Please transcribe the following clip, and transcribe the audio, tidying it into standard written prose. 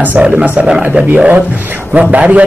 مسائل مثلا ادبیات و برگردیم.